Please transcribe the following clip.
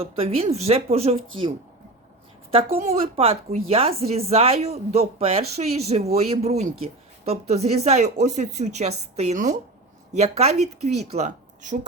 Тобто він вже пожовтів. В такому випадку я зрізаю до першої живої бруньки. Тобто зрізаю ось оцю частину, яка відквітла.